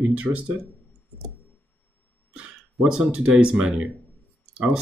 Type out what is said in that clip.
Interested? What's on today's menu? I'll